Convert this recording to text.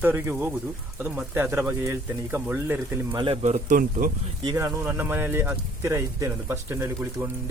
ಅವರಿಗೆ ಹೋಗುದು ಅದು ಮತ್ತೆ ಅದರ ಬಗ್ಗೆ ಹೇಳ್ತೇನೆ. ಈಗ ಒಳ್ಳೆ ರೀತಿಯಲ್ಲಿ ಮಳೆ ಬರ್ತುಂಟು. ಈಗ ನಾನು ನನ್ನ ಮನೆಯಲ್ಲಿ ಹತ್ತಿರ ಇದ್ದೇನೆ, ಒಂದು ಬಸ್ ಸ್ಟ್ಯಾಂಡಲ್ಲಿ ಕುಳಿತುಕೊಂಡು.